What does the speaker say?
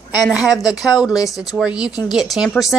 And have the code listed to where you can get 10%